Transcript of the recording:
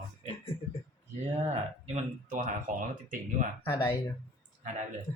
11เฮียนี่มันตัวหาของแล้วก็ติดติ่งนี่หว่า ห้าไดนะ หาได้ไปเลย